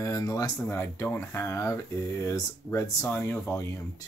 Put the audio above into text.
And the last thing that I don't have is Red Sonja Volume